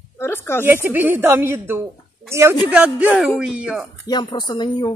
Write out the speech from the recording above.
Рассказывай. Я тебе не дам еду. Я у тебя отберу ее. Я просто на нее.